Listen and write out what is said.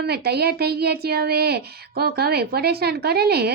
અમે તૈયાર થઈ ગયા છીએ. હવે કોક હવે પરેશાન કરે ને.